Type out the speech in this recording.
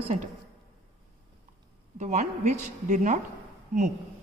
Center, the one which did not move.